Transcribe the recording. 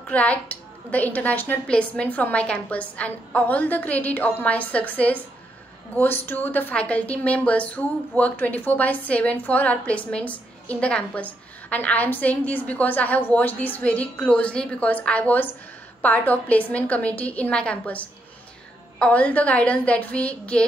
Cracked the international placement from my campus, and all the credit of my success goes to the faculty members who work 24/7 for our placements in the campus. And I am saying this because I have watched this very closely because I was part of placement committee in my campus. All the guidance that we get.